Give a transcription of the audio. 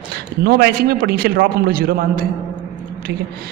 No biasing में potential drop हम लोग जीरो मानते हैं, ठीक है।